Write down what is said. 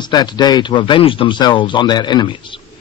That day to avenge themselves on their enemies.